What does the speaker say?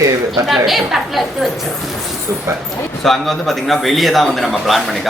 தட்டில் எடுத்து வச்சிடும். சூப்பர். ஸோ அங்கே வந்து பார்த்தீங்கன்னா வெளியே தான் வந்து நம்ம பிளான் பண்ணிட்டோம்.